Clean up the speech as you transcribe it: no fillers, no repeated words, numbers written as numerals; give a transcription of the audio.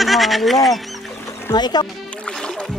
Hole. No, ikaw.